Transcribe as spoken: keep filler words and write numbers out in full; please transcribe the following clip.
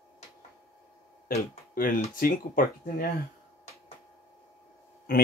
El, el cinco por aquí tenía.